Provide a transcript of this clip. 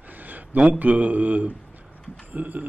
Donc,